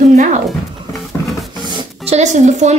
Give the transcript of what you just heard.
Now. So this is the phone.